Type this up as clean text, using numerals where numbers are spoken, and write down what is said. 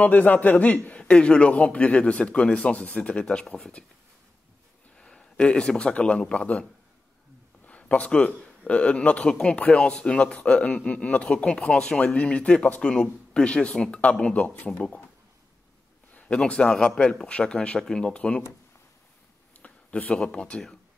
Des interdits, et je le remplirai de cette connaissance et de cet héritage prophétique. Et c'est pour ça qu'Allah nous pardonne. Parce que notre compréhension est limitée parce que nos péchés sont abondants, sont beaucoup. Et donc c'est un rappel pour chacun et chacune d'entre nous de se repentir.